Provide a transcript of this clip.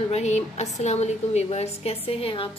रहीम। अस्सलाम वालेकुम व्यूअर्स, कैसे हैं आप?